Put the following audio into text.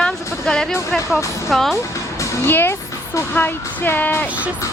Że pod Galerią Krakowską jest, słuchajcie, wszystko.